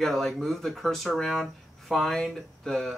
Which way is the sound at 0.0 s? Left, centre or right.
Centre.